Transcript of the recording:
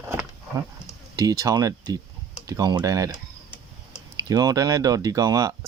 နော်ဒီအချောင်းနဲ့ဒီကောင်ကိုတိုင်းလိုက်တယ်ဒီကောင်ကိုတိုင်းလိုက်တော့ဒီကောင်က